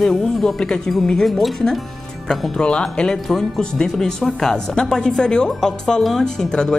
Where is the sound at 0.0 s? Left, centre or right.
Centre.